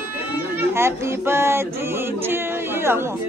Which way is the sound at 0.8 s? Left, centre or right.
Centre.